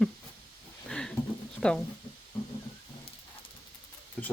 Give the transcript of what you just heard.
Z tą.